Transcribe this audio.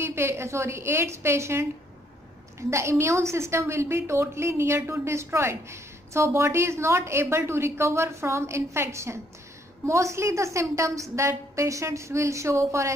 AIDS patient, the immune system will be totally near to destroyed. So body is not able to recover from infection. Mostly the symptoms that patients will show for